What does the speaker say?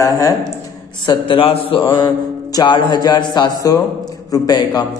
है 4700 रुपये का।